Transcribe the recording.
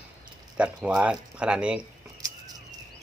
จัดหัวขนาดนี้